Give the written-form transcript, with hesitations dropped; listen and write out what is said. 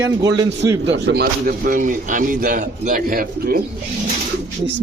Golden sweep দর্শক। মাদিটা আমি দেখা একটু।